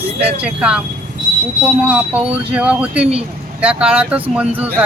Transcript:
रस्त्याचे काम उपमहापौर जेव्हा होते मी त्या काळातच मंजूर झाले.